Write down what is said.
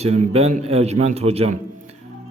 Ben Ercüment Hocam.